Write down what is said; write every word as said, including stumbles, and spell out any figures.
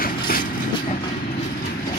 (no speech)